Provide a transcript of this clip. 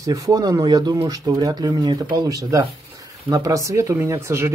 Сифона, но я думаю, что вряд ли у меня это получится. Да, на просвет у меня, к сожалению,